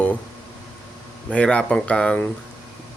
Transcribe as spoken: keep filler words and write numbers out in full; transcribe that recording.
Mahirapan kang.